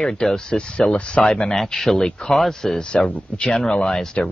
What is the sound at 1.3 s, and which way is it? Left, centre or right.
Speech, centre.